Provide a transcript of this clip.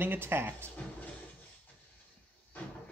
Attacked.